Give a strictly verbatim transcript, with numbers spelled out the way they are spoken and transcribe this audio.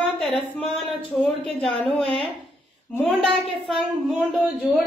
ते रस्मां ना छोड़ के जानो है, मोंडा के संग मोंडो जोड़।